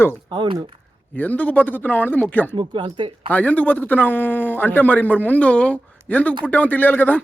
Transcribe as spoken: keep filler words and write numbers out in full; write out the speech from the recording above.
అవును. ఎందుకు బతుకుతున్నాం అనేది ముఖ్యం. ముక్కు అంతే. ఆ, ఎందుకు బతుకుతున్నాము అంటే మరి మరి ముందు ఎందుకు పుట్టామో తెలియాలి కదా.